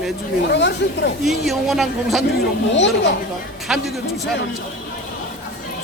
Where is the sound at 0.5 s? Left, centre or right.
Left.